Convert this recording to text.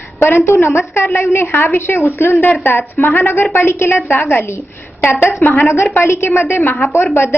परंतु नमस्कार लाईव्हने हा विषय उचलून धरताच महानगरपालिकेला जाग आली. त्यातच महानगरपालिकेमध्ये महापौर बदल.